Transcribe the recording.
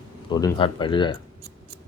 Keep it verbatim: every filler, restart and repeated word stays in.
Rolling Cut ไปเรื่อย